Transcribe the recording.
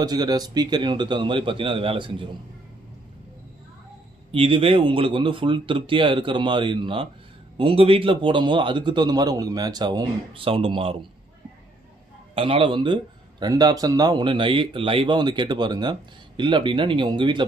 வச்சுக்கிற ஸ்பீக்கர் யூனிட்டுக்கு தகுந்த மாதிரி பார்த்தீங்கன்னா அது வேலை செஞ்சிடும். இதுவே உங்களுக்கு வந்து ஃபுல் திருப்தியாக இருக்கிற மாதிரி இருந்தால் உங்கள் வீட்டில் போடும் போது அதுக்கு தகுந்த மாதிரி உங்களுக்கு மேட்ச் ஆகும், சவுண்டு மாறும். அதனால் வந்து ரெண்டு ஆப்ஷன் தான். ஒன்று லைவாக வந்து கேட்டு பாருங்கள், இல்லை அப்படின்னா நீங்கள் உங்கள் வீட்டில்.